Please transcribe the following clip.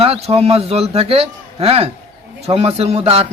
6 মাস জল থাকে, হ্যাঁ, 6 মাসের মধ্যে 8।